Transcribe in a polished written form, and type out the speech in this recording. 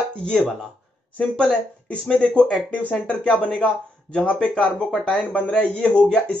ये वाला, सिंपल है। इसमें देखो एक्टिव सेंटर क्या बनेगा, जहां पे कार्बोकैटायन बन रहा है ये हो गया।